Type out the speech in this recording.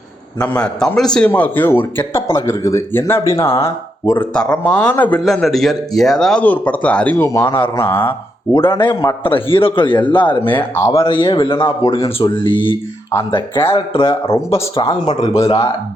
நம்ம தமிழ் சினிமாவுக்கு ஒரு கெட்ட பழக்கம் இருக்குது. என்ன அப்படின்னா, ஒரு தரமான வில்லன் நடிகர் ஏதாவது ஒரு படத்தில் அறிமுகமானார்னா உடனே மற்ற ஹீரோக்கள் எல்லாருமே அவரையே வில்லனாக போடுங்கன்னு சொல்லி அந்த கேரக்டரை ரொம்ப ஸ்ட்ராங் பண்ணுறதுக்கு பதிலாக